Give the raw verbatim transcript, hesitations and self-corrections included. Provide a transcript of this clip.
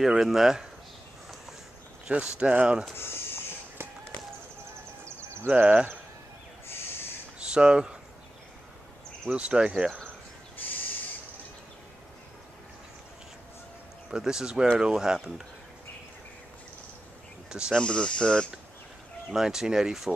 Here in there, just down there, so we'll stay here. But this is where it all happened. December the third, nineteen eighty-four.